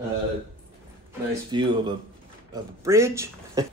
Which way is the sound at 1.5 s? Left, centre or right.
Centre.